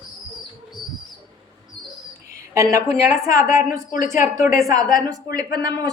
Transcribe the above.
എന്നാ കുഞ്ഞാളെ സാധാരണ സ്കൂളിൽ ചേർത്തൂടെ? സാധാരണ സ്കൂളിൽ ഇപ്പം എന്നാ?